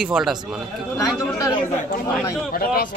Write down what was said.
কি ফল্ট আছে মানে কি? নাই।